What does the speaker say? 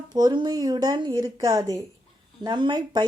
பொறுமையுடன் இருக்காதே. நம்மை.